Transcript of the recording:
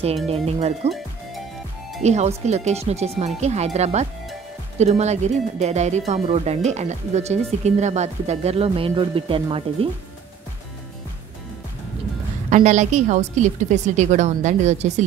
చేయండి ఎండింగ్ వరకు. ఈ హౌస్కి లొకేషన్ వచ్చేసి మనకి Hyderabad Tirumalagiri dairy farm road అండి. అండ్ ఇది వచ్చేసి సికింద్రాబాద్కి దగ్గరలో main road bit అనమాట ఇది. అండ్ అలాగే ఈ హౌస్కి లిఫ్ట్ ఫెసిలిటీ కూడా ఉందండి. ఇది వచ్చేసి.